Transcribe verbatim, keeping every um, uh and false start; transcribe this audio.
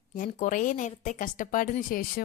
ഞാൻ കുറേ നേരത്തെ കഷ്ടപ്പാടിന് ശേഷം.